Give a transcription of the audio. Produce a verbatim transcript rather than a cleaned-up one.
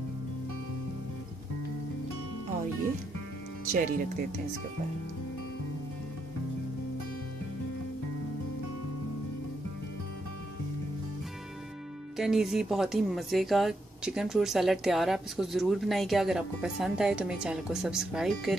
और ये चेरी रख देते हैं इसके ऊपर। एंड इजी बहुत ही मज़े का chicken fruit salad तैयार है। आप इसको ज़रूर बनाइएगा। अगर आपको पसंद आए तो मेरे चैनल को सब्सक्राइब करें।